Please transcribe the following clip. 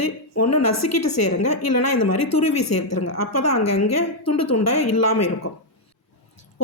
ஒன்று நசுக்கிட்டு சேருங்க, இல்லைனா இந்த மாதிரி துருவி சேர்த்துருங்க. அப்போ தான் அங்கங்கே துண்டு துண்டாக இல்லாமல் இருக்கும்.